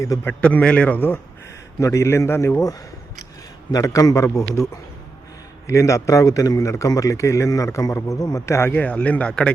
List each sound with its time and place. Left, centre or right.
0.1 s speech: left
0.4 s speech: centre
1.8 s a man's voice: left
2.6 s a man's voice: left
8.7 s speech: left